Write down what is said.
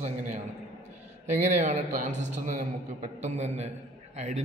എങ്ങനെയാണ് ട്രാൻസിസ്റ്ററിനെ നമുക്ക് പെട്ടെന്ന് തന്നെ